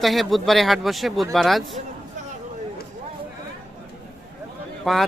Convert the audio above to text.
সপ্তাহে বুধবারে হাট বসে, বুধবার আজ 5।